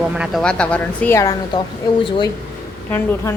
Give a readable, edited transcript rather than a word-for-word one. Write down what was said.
હમણાં તો વાતાવરણ શિયાળાનું તો એવું જ હોય, ઠંડુ ઠંડુ.